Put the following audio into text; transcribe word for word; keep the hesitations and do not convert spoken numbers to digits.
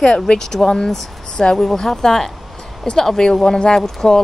Ridged ones, so we will have that. It's not a real one as I would call.